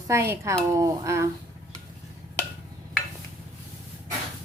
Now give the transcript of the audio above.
ใส่ข้าว